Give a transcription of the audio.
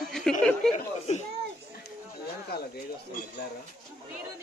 వెనకాల ఏది వస్తుంది?